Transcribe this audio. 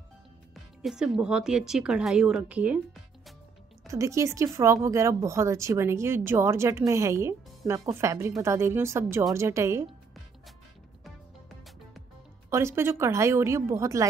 इससे बहुत ही अच्छी कढ़ाई हो रखी है। तो देखिए इसकी फ्रॉक वगैरह बहुत अच्छी बनेगी। जॉर्जेट में है ये, मैं आपको फैब्रिक बता दे रही हूँ, सब जॉर्जेट है ये। और इस पर जो कढ़ाई हो रही है बहुत लाइट।